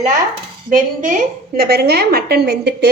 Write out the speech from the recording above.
நல்லா வெந்து இந்த பாருங்க மட்டன் வெந்துட்டு.